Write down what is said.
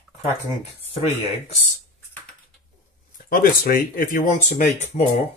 Cracking 3 eggs. Obviously, if you want to make more,